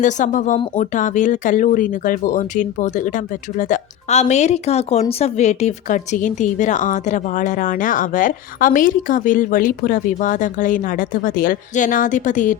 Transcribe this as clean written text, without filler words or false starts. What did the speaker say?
இந்த சம்பவம் ஒட்டாவில் கல்லூரி நிகழ்வு ஒன்றின் போது இடம்பெற்றுள்ளது. அமெரிக்கா கொன்சர்வேட்டிவ் கட்சியின் தீவிர ஆதரவாளரான அவர் அமெரிக்காவில் வெளிப்புற விவாதங்களை நடத்துவதில் ஜனாதிபதி